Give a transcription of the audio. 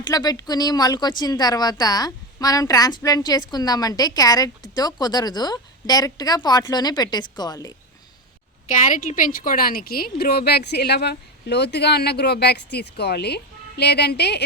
పాట్లో పెట్టుకుని మొలకొచ్చిన తర్వాత మనం ట్రాన్స్ప్లాంట్ చేసుకుందామంటే క్యారెట్తో కుదరదు, డైరెక్ట్గా పాట్లోనే పెట్టేసుకోవాలి. క్యారెట్లు పెంచుకోవడానికి గ్రో బ్యాగ్స్ ఇలా లోతుగా ఉన్న గ్రో బ్యాగ్స్ తీసుకోవాలి. లేదంటే